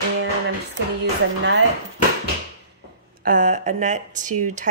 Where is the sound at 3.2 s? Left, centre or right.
Right.